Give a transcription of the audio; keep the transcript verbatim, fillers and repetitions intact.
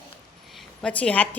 પછી હાથી.